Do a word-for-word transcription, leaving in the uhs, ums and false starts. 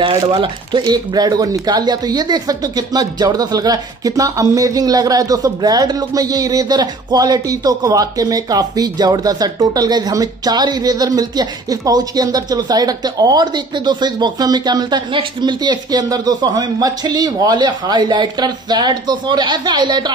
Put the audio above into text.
Bread वाला, तो एक ब्रेड को निकाल लिया। तो ये देख सकते हो कितना जबरदस्त लग रहा है, कितना अमेजिंग लग रहा है दोस्तों। ब्रेड लुक में ये इरेजर है, क्वालिटी तो वाकई में काफी जबरदस्त है। टोटल गाइस हमें चार इरेजर मिलती है इस पाउच के अंदर। चलो साइड रखते हैं और देखते हैं दोस्तों इस बॉक्स में हमें क्या मिलता है। नेक्स्ट मिलती है इसके अंदर दोस्तों हमें मछली वाले हाईलाइटर सेट दोस्तों, और ऐसे हाईलाइटर।